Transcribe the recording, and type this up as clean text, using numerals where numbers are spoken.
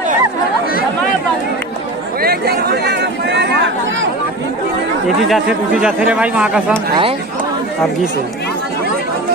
एती जाथे, उती जाथे रे भाई, माँ कसम। हैं? अब गिस हे।